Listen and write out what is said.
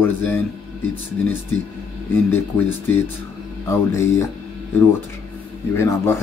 Than its density in liquid state أو اللي هي ال water. يبقى هنا هنلاحظ.